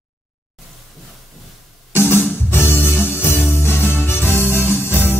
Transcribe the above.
(no speech)